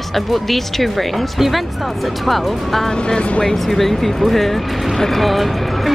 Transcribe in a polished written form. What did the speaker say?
I bought these two rings. The event starts at 12 and there's way too many people here. I can't.